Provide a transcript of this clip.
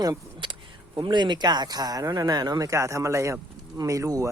ครับ ผมเลยไม่กล้าขาเนาะนาๆเนาะไม่กล้าทำอะไรครับไม่รู้อะ